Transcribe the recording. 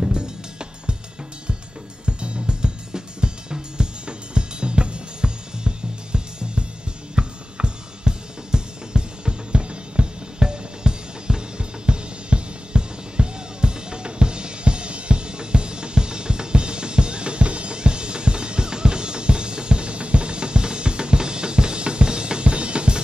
(no speech)